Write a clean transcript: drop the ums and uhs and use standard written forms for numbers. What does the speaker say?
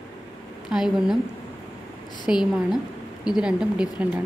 I1ഉം same ആണ്, ഇത് രണ്ടും ഡിഫറെന്റ് ആണ്.